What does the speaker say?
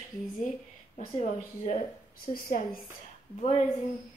Utilisé. Merci d'avoir utilisé ce service. Voilà les amis.